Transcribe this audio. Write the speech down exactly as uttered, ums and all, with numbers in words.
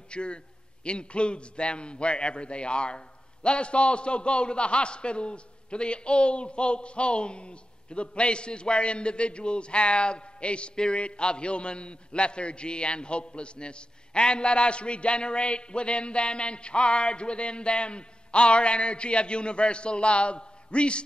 Future includes them wherever they are. Let us also go to the hospitals, to the old folks' homes, to the places where individuals have a spirit of human lethargy and hopelessness. And let us regenerate within them and charge within them our energy of universal love.